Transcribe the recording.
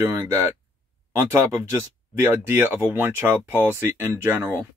Doing that, on top of just the idea of a one-child policy in general.